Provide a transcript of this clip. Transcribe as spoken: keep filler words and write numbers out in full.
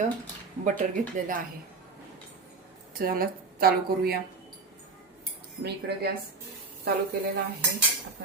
Butter घेतलेलं आहे. चला, चालू करूया. मी इकडे गॅस चालू केलेला आहे. आपण.